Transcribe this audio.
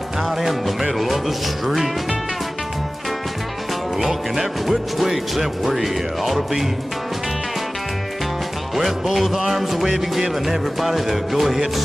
Out in the middle of the street, looking every which way except where you ought to be. With both arms waving, giving everybody the go-ahead.